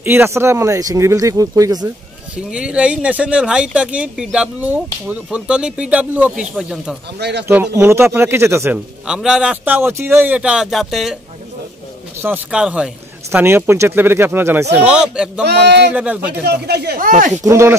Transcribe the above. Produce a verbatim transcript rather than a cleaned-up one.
এই রাস্তাটা মানে সিঙ্গিরবিল থেকে কই- কই গেছে? সিঙ্গির এই ন্যাশনাল হাই থাকি PW Fultali PW office পর্যন্ত। তো মূলত আপনারা কি যেতেছেন? আমরা রাস্তা অচিরেই এটা যাতে সংস্কার হয়। স্থানীয় পঞ্চায়েত লেভেলে কি আপনারা জানাইছেন? সব একদম মন্ত্রী লেভেল পর্যন্ত। বা কোনো ধরনের।